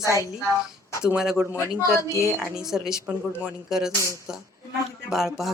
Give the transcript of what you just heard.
सायली तुम्हाला good morning करते आणि सर्वेश पण गुड मॉर्निंग करत होता. बाळ पहा.